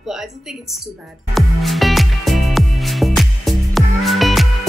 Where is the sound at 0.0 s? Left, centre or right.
Centre.